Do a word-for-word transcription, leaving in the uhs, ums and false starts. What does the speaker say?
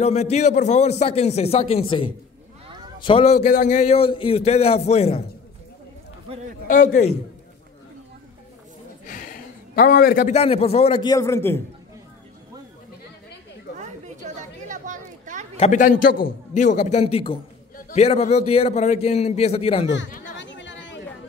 Los metidos, por favor, sáquense, sáquense. Solo quedan ellos y ustedes afuera. Ok. Vamos a ver, capitanes, por favor, aquí al frente. Capitán Choco, digo, Capitán Tico. Piedra, papel o tijera para ver quién empieza tirando.